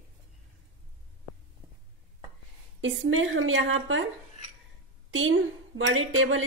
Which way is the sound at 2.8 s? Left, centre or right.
Right.